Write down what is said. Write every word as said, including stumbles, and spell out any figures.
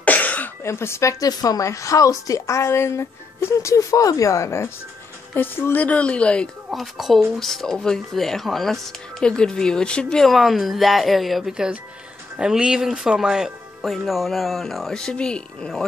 In perspective from my house, the island isn't too far, to be honest. It's literally like off coast over there. Hold on, let's get a good view. It should be around that area because I'm leaving for my... Wait, no, no, no. It should be... No,